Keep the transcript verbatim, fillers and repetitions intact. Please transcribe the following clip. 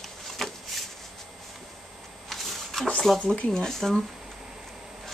I just love looking at them.